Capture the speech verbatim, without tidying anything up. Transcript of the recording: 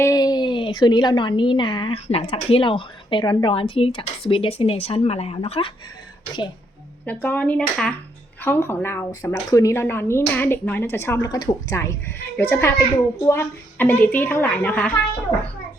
คืนนี้เรานอนนี่นะ หลังจากที่เราไปร้อนๆที่จาก Sweet Destination มาแล้วนะคะ โอเค แล้วก็นี่นะคะ ห้องของเราสำหรับคืนนี้เรานอนนี่นะ เด็กน้อยน่าจะชอบแล้วก็ถูกใจ เดี๋ยวจะพาไปดูพวก amenity ทั้งหลายนะคะ